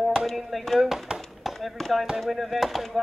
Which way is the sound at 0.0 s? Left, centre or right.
Centre.